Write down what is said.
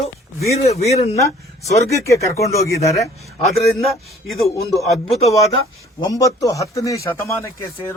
ವೀರನ್ನ ಸ್ವರ್ಗಕ್ಕೆ ಕರ್ಕೊಂಡು ಹೋಗಿದ್ದಾರೆ. ಆದ್ರಿಂದ ಇದು ಒಂದು ಅದ್ಭುತವಾದ 9-10ನೇ ಶತಮಾನಕ್ಕೆ ಸೇರುವ.